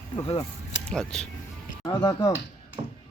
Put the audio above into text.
হলো। আচ্ছা। হ্যাঁ, দেখো।